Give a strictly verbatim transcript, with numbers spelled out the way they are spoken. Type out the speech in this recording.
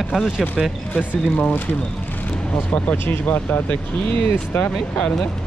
Casa tinha pé com esse limão aqui, mano. Nosso pacotinho de batata aqui está meio caro, né?